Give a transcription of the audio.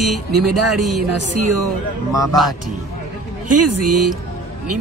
Ni medali na sio mabati. Hizi ni.